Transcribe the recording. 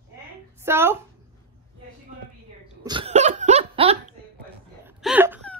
So? Yeah, she's gonna be here too. Answer your question.